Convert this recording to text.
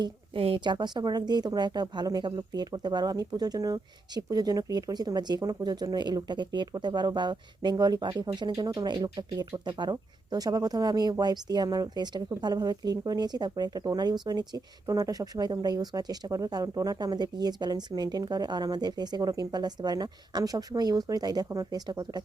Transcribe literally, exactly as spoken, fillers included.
এই চার পাঁচটা প্রোডাক্ট দিয়েই তোমরা একটা ভালো makeup look create করতে পারো। আমি পুজোর জন্য, শিব পুজোর জন্য ক্রিয়েট করেছি, তোমরা যে কোনো পুজোর জন্য এই লুকটাকে ক্রিয়েট করতে পারো বা বেঙ্গলি পার্টি ফাংশনের জন্য তোমরা এই লুকটা ক্রিয়েট করতে পারো। তো সবার প্রথমে আমি ওয়াইপস দিয়ে আমার ফেসটাকে খুব ভালোভাবে ক্লিন করে নিয়েছি। তারপরে একটা টোনার ইউজ করে নিচ্ছি। টোনারটা সবসময় তোমরা ইউজ করার চেষ্টা করবে, কারণ টোনারটা আমাদের pH balance maintain করে আর আমাদের ফেসে কোনো পিম্পল আসতে পারে না। আমি সবসময় ইউজ করি, তাই দেখো আমার ফেসটা কতটা।